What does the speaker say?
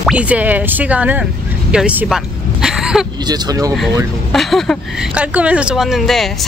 이제 시간은 10시 반. 이제 저녁을 먹으려고. 깔끔해서 좋았는데.